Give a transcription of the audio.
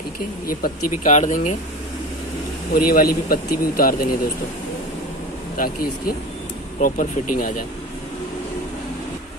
ठीक है, ये पत्ती भी काट देंगे और ये वाली भी पत्ती भी उतार देंगे दोस्तों, ताकि इसकी प्रॉपर फिटिंग आ जाए।